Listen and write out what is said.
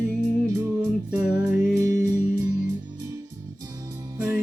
ดวงใจ ให้